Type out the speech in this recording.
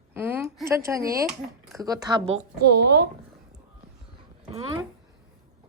응, 천천히. 그거 다 먹고. 응?